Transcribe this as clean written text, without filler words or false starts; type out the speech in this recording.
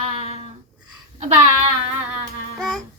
Ba.